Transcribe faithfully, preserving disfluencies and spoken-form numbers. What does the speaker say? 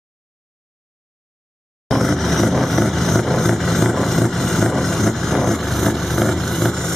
(no speech)